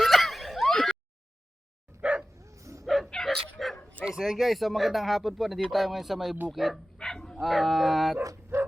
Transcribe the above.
Guys, ayan guys, so magandang hapon po. Nandito tayo ngayon sa may bukid. At